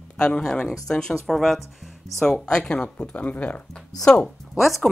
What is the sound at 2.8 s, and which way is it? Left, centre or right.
Speech, left.